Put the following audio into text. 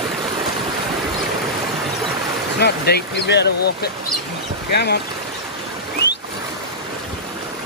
It's not deep, you'll be able to walk it. Come on.